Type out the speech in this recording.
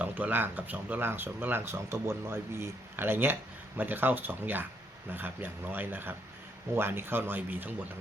2 ตัวล่างกับ 2 ตัวล่าง 2 ตัวล่าง 2 ตัวบนนอยบีอะไรเงี้ยมันจะเข้า 2 อย่างนะครับ อย่างน้อยนะครับ เมื่อวานนี้เข้านอยบีทั้งบนทั้ง